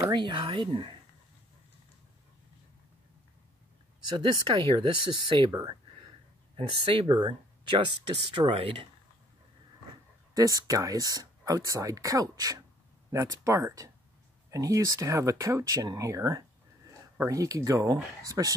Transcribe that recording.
Where are you hiding? So this guy here, this is Sabre. And Sabre just destroyed this guy's outside couch. That's Bart. And he used to have a couch in here where he could go, especially